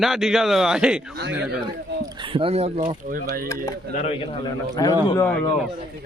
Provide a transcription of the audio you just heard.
না, ঠিক আছে ভাই। ওই ভাই। দাঁড়াও, এখানে।